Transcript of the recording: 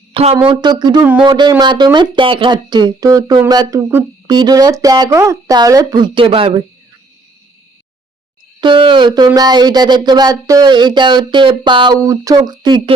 সমস্ত কিছু মোডের মাধ্যমে দেখাচ্ছে। তো তোমরা ভিডিওটা দেখো, তাহলে বুঝতে পারবে। তো তোমরা এটা দেখতে পাচ্ছ, এটা হচ্ছে পাউ শক্তিকে।